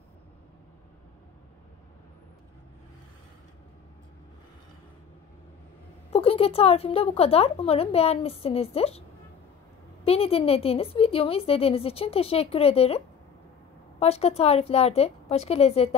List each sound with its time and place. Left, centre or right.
6.1 s a woman's voice: left
10.0 s a woman's voice: left